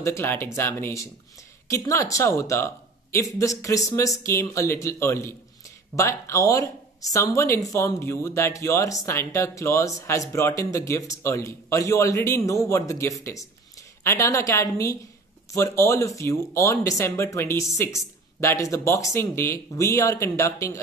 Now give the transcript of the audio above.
The CLAT examination. Kitna acha hota if this Christmas came a little early, but or someone informed you that your Santa Claus has brought in the gifts early, or you already know what the gift is. At Unacademy, for all of you, on December 26th, that is the Boxing Day, we are conducting a